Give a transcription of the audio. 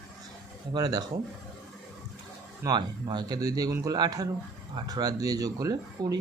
এবারে দেখো 9, 9কে 2 দিয়ে গুণ করলে 18, 18 আর 2 যোগ করলে 20।